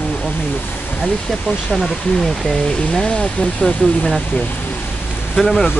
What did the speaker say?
Ομίλου. Αλήθεια, πώς αναδεικνύεται η μέρα εκ μέρους του λιμεναρχείου; Θέλαμε να το